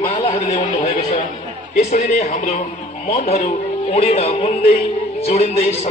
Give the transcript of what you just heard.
मालाहरूले उन्नु भएको छ। यसरी नै हाम्रो मनहरू उन्दै जोडिँदै।